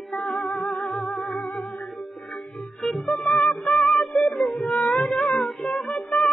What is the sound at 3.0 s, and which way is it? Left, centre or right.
Music, centre.